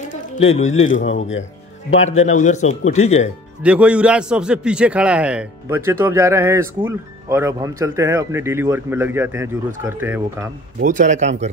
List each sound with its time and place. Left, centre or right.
0.1 s speech: left
1.0 s speech: left
2.0 s speech: left
3.6 s a man's voice: centre
10.8 s speech: right